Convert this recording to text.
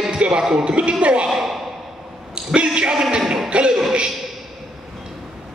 የምትገባ ከሆንክ ምንድን ነው ዋጋው? ብልጫ ምንድን ነው ከሌሎች?